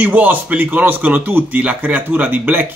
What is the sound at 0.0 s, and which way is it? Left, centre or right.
Speech, right.